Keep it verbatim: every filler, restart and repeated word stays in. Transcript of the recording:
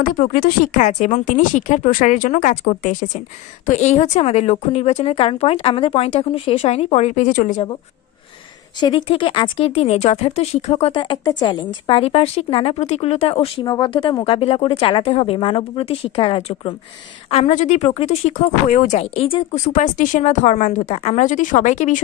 মধ্যে প্রকৃত শিক্ষা আছে এবং তিনি শিক্ষার প্রসারের জন্য কাজ করতে এসেছেন। তো এই হচ্ছে আমাদের লক্ষ্য নির্বাচনের কারণ পয়েন্ট। আমাদের পয়েন্ট এখনও শেষ হয়নি, পরের পেজে চলে যাব। সেদিক থেকে আজকের দিনে যথার্থ শিক্ষকতা একটা চ্যালেঞ্জ। পারিপার্শ্বিক নানা প্রতিকূলতা ও সীমাবদ্ধতা মোকাবিলা করে চালাতে হবে মানবব্রতী শিক্ষা কার্যক্রম। আমরা যদি প্রকৃত শিক্ষক হয়েও যাই, এই যে সুপারস্টিশন বা ধর্মান্ধতা, আমরা যদি সবাইকে।